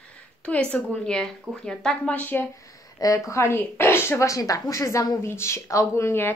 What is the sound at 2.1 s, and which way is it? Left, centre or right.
Speech, left.